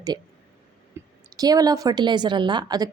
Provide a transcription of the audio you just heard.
ಕೇವಲ ಫರ್ಟಿಲೈಸರ್ ಅಲ್ಲ, ಅದಕ್ಕೆ.